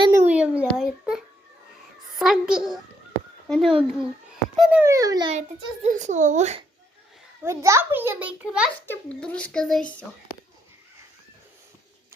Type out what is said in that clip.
Ви не уявляєте. Собі. Ви не уявляєте, чесне слово. Вона моя найкраща подружка за все.